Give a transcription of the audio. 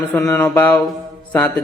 સોનાનો ભાવ 7.